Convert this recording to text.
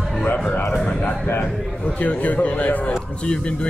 Whoever out of my backpack. Okay, nice. And so you've been doing